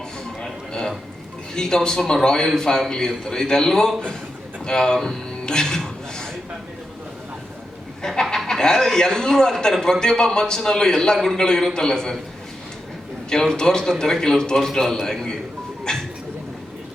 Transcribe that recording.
He comes from a royal family ಅಂತಾರೆ. ಇದೆಲ್ಲವೂ ಎಲ್ಲರೂ ಅಂತಾರೆ. ಪ್ರತಿಯೊಬ್ಬ ಮನುಷ್ಯನಲ್ಲೂ ಎಲ್ಲ ಗುಣಗಳು ಇರುತ್ತಲ್ಲ ಸರ್. ಕೆಲವ್ರು ತೋರ್ಸ್ಕೊಂತಾರೆ, ಕೆಲವ್ರು ತೋರ್ಸ್ಕೊಳ್ಳಲ್ಲ, ಹಂಗೆ.